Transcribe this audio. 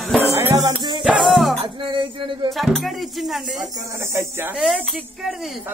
అయినా మంచి చక్కడి ఇచ్చిందండి. ఏ చిక్కడిది.